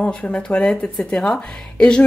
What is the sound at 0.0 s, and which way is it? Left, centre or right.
A woman's voice, left.